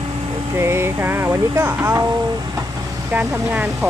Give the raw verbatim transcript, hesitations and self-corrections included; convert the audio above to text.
โอเคค่ะ วันนี้ก็เอาการทำงานของ